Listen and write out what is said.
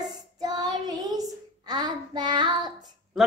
Stories about.